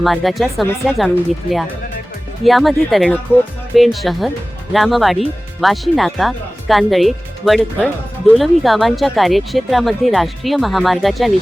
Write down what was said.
महामार्गाच्या समस्या जाणून घेतल्या. यामध्ये तरणखोप, पेण शहर, रामवाडी, वाशी नाका, कांदळे, वडखळ, डोलवी गावांच्या कार्यक्षेत्रामध्ये राष्ट्रीय महामार्गाच्या.